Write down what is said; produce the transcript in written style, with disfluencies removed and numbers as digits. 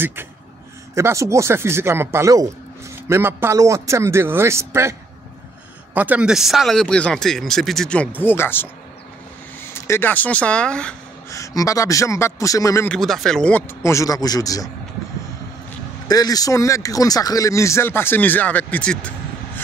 E pa sou gwosè fizik la m ap pale w, men m ap pale w an tèm de respè, an tèm de sa l reprezante. M se pitit yon gwo gason. E gason sa a, m pa t ap janm bat pou se mwen menm ki pou ta fè l wont yon jou tankou jodi a. E li se yon nèg ki konn sa k rele mizè, l pase mizè avèk pitit.